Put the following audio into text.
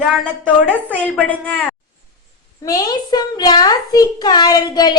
நிதானத்தோட செயல்படுங்க. மேசம் ராசிக்காரர்களே.